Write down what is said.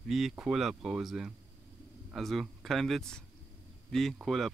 Wie Cola-Brause. Also kein Witz, wie Cola.